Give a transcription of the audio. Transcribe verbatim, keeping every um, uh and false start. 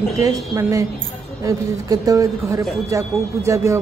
Interest, ମାନେ କେତେବେଳେ ଘରେ ପୂଜା, କେଉଁ ପୂଜା ବି।